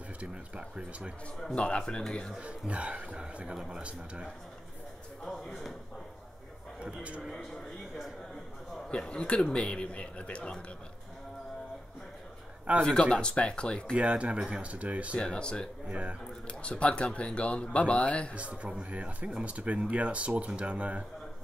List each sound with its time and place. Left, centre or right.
0.2 s speech: right
1.5 s speech: left
2.4 s speech: right
5.2 s speech: centre
6.8 s speech: right
8.9 s speech: centre
13.0 s speech: left
13.9 s speech: right
15.1 s speech: centre
15.9 s speech: right
16.4 s speech: left
18.3 s speech: right